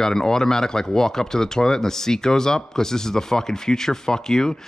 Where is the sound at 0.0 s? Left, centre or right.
Centre.